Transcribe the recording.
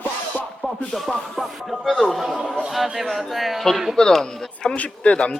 꽃 배달 오셨나봐요. 아, 네, 맞아요. 저도 꽃 배달 왔는데 30대 남자.